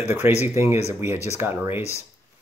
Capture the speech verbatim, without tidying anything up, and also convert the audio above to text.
The crazy thing is that we had just gotten a raise.